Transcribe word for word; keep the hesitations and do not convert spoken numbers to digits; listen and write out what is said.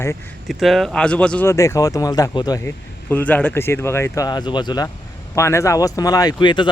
आहे. तिथं आजूबाजूचा देखावा तुम्हाला दाखवतो आहे. फुलझाडं कशी आहेत बघा इथं आजूबाजूला. पाण्याचा आवाज तुम्हाला ऐकू येतच.